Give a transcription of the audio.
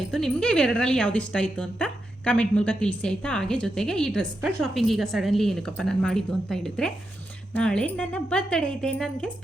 ಆಯಿತು. ನಿಮಗೆ ಇವೆರಡರಲ್ಲಿ ಯಾವ್ದು ಇಷ್ಟ ಆಯಿತು ಅಂತ ಕಮೆಂಟ್ ಮೂಲಕ ತಿಳಿಸಿ, ಆಯಿತಾ? ಹಾಗೆ ಜೊತೆಗೆ ಈ ಡ್ರೆಸ್ಗಳ ಶಾಪಿಂಗ್ ಈಗ ಸಡನ್ಲಿ ಏನಕ್ಕಪ್ಪ ನಾನು ಮಾಡಿದ್ದು ಅಂತ ಹೇಳಿದ್ರೆ, ನಾಳೆ ನನ್ನ ಬರ್ತಡೇ ಇದೆ. ನನಗೆ.